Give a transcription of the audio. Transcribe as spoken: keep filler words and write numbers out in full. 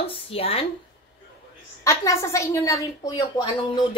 Yan. At nasa sa inyo na rin po yung kung anong noodles.